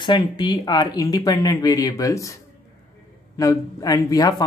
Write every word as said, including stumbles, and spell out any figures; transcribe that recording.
And t are independent variables. Now, and we have